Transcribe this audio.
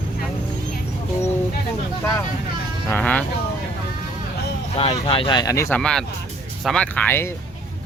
ปูกุ้งกั้ง อ่าฮะ ใช่ใช่ใช่อันนี้สามารถขาย